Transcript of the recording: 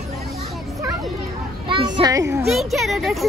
Sen Bin kere de.